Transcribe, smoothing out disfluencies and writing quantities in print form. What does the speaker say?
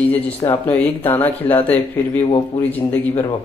है जिसने आपने एक दाना खिलाते हैं फिर भी वो पूरी ज़िंदगी भर।